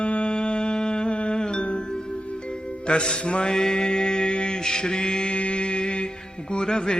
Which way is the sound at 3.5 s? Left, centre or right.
Centre.